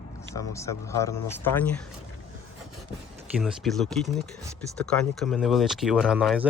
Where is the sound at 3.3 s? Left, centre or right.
Centre.